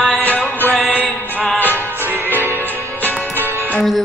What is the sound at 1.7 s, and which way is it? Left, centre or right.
Music, right.